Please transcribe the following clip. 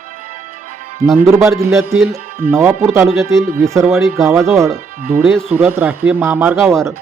नंदुरबार जिल्ह्यातील नवापूर तालुक्यातील विसरवाडी गावाजवळ धुळे सुरत राष्ट्रीय महामार्गावर.